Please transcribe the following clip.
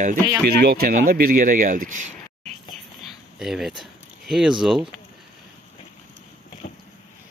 Geldik. Bir yol kenarında bir yere geldik. Evet. Hazel.